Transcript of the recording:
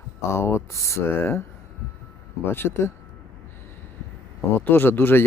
А оце, бачите? Воно теж дуже.